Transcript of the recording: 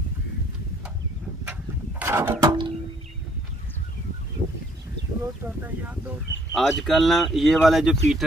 आजकल ना ये वाला जो पीटर।